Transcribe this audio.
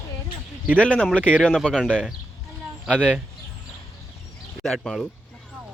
ഇതല്ലേ നമ്മൾ കയറി വന്നപ്പോൾ കണ്ടേ? അതെ, that Malu.